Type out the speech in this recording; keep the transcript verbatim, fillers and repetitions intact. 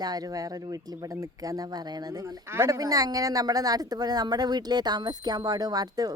എല്ലാവരും വേറൊരു വീട്ടിൽ ഇവിടെ നിൽക്കാന്നാ പറയണത്. ഇവിടെ പിന്നെ അങ്ങനെ നമ്മുടെ നാട്ടിലത്തെ പോലെ നമ്മുടെ വീട്ടിലേ താമസിക്കാൻ പാടും, അടുത്ത്.